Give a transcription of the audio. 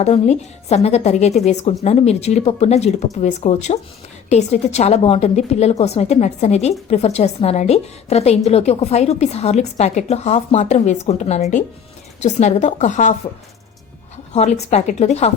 బాదంని సన్నగా తరిగైతే వేసుకుంటున్నాను. మీరు జీడిపప్పున్న జీడిపప్పు వేసుకోవచ్చు. టేస్ట్ అయితే చాలా బాగుంటుంది. పిల్లల కోసం అయితే నట్స్ అనేది ప్రిఫర్ చేస్తున్నానండి. తర్వాత ఇందులోకి ఒక 5 రూపీస్ హార్లిక్స్ ప్యాకెట్లో హాఫ్ మాత్రం వేసుకుంటున్నానండి. చూస్తున్నారు కదా, ఒక హాఫ్ హార్లిక్స్ ప్యాకెట్లోది హాఫ్.